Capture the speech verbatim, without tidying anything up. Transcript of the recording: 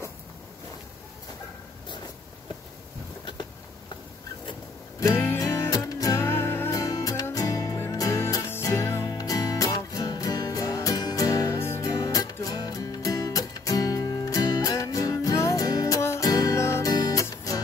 Late at night when the wind is still, I'll come flying past your door. And you know what love is for.